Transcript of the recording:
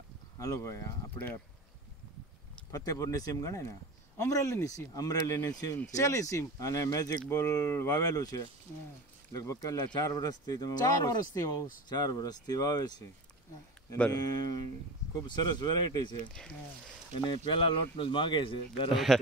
હાલો ભાઈ, આપણે ફતેપુરની સીમ ગણાય ને? અમરેલીની સીમ. અમરેલીની સીમ છે. છેલ્લી સીમ. અને મેજિક બોલ વાવેલું છે. લગભગ કેટલા 4 વર્ષથી તમે? 4 વર્ષથી વાવું. 4 વર્ષથી વાવે છે. અને ખૂબ સરસ વેરાયટી છે. અને પહેલા લોટનું જ માગે છે દર વખતે.